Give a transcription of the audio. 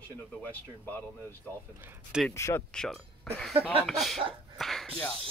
Of the western bottlenose dolphin. Dude, shut up. Yeah.